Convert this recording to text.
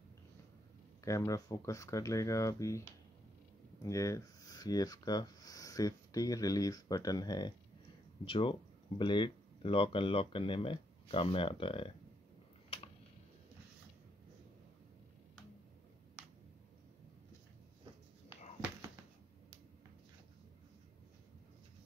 Camera focus कर लेगा अभी। ये इसका safety release button है जो blade lock unlock करने में काम में आता है।